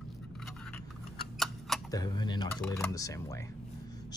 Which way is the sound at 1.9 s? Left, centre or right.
Centre.